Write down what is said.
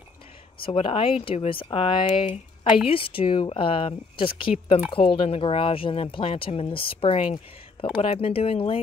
So what I do is I used to just keep them cold in the garage and then plant them in the spring. But what I've been doing lately